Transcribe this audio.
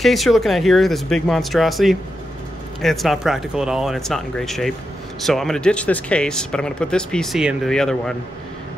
Case you're looking at here, this big monstrosity, it's not practical at all and it's not in great shape. So I'm going to ditch this case, but I'm going to put this PC into the other one.